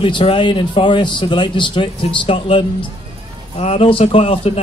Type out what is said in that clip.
Terrain in forests in the Lake District in Scotland, and also quite often.